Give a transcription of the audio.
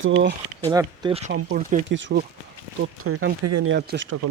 তো এনাদের সম্পর্কে কিছু তথ্য এখান থেকে নেওয়ার চেষ্টা করলাম।